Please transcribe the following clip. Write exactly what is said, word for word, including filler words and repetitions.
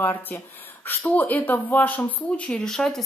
Что это в вашем случае, решайте.